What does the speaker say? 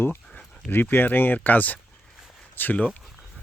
রিপেয়ারিংয়ের কাজ ছিল।